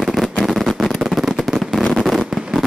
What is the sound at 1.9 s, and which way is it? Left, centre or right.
Fireworks, centre.